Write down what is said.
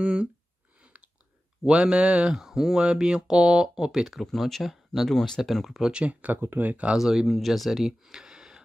Wama huwa biqa, opet krupnoća, na drugom stepenu krupnoće, kako to je kazao Ibn Džezeri.